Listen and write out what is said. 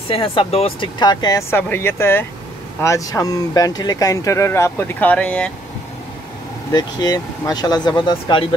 कैसे हैं सब दोस्त, ठीक ठाक हैं, सब खैरियत है। आज हम बेंटले का इंटीरियर आपको दिखा रहे हैं। देखिए माशाल्लाह ज़बरदस्त गाड़ी।